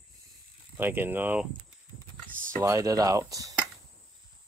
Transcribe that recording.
I can now slide it out.